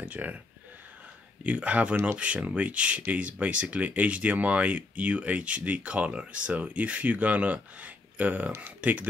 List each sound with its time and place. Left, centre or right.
0.0 s speech: right
1.4 s speech: centre